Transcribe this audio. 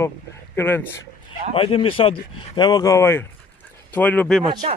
Pilence. Ajde mi sad, evo ga ovaj, tvoj ljubimac. Da.